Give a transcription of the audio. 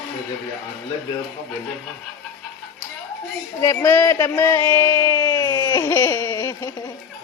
เดี๋ยวอ่านเล่มเดิมต้องเปลี่ยนเล่มมั้ง เจ็บมือจับมือเอ.